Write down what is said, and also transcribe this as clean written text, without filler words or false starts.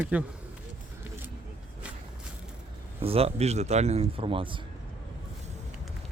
За більш детальну інформацію.